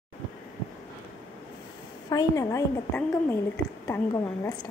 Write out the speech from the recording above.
ஃபைனலாக எங்கள் தங்க மயிலுக்கு தங்கம் வாங்க.